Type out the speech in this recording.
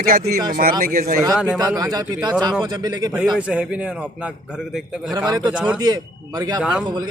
क्या थी मारने की ऐसा? गांजा पीता, चाकू चंबी लेके भाई वैसे है भी नहीं, अपना घर देखते घर वाले तो छोड़ दिए, मर गया। बोल।